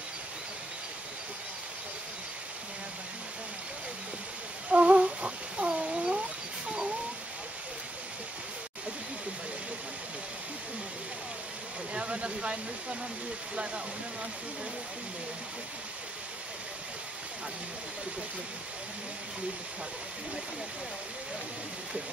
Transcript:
Ja, aber nach freien Wildbahn haben die jetzt leider auch nicht mehr so. Nee. Leben.